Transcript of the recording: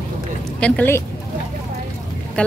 Kan keli.